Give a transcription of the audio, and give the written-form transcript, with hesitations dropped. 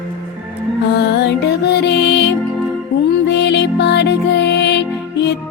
ஆண்டவரே, உம் வேலைப்பாடுகள்.